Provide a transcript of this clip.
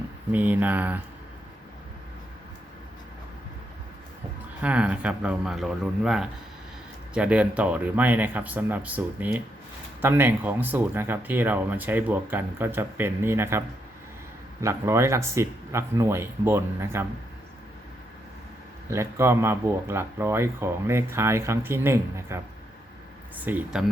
มีนา 65 นะครับ เรามารอลุ้นว่า จะเดินต่อหรือไม่นะครับสำหรับสูตรนี้ ตำแหน่งของสูตรนะครับที่เรามาใช้บวกกันก็จะเป็นนี่นะครับ หลักร้อยหลักสิบหลักหน่วยบนนะครับ และก็มาบวกหลักร้อยของเลขท้ายครั้งที่1นะครับ4ตำ